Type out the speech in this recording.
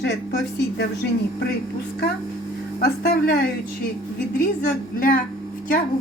По всій довжині припуска, оставляючи відрізок для втягування.